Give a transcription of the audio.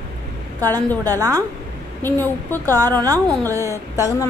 கலந்து விடலாம். நீங்கள் உப்பு காரம்லாம் உங்களுக்கு தகுந்த